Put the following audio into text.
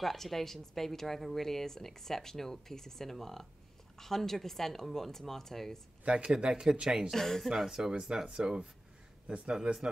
Congratulations, Baby Driver really is an exceptional piece of cinema. 100% on Rotten Tomatoes. That could change though. It's not sort of. Let's not.